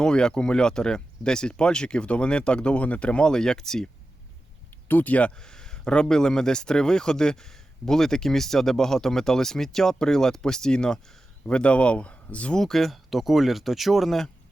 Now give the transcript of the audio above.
Нові акумулятори 10 пальчиків, то вони так довго не тримали, як ці. Тут робили ми десь три виходи. Були такі місця, де багато металосміття, прилад постійно видавав звуки, то колір, то чорне.